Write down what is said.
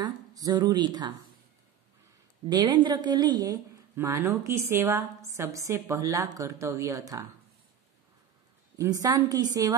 जरूरी था। देवेंद्र के लिए मानव की सेवा सबसे पहला कर्तव्य था। इंसान की सेवा।